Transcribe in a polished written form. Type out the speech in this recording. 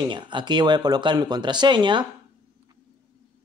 Aquí yo voy a colocar mi contraseña.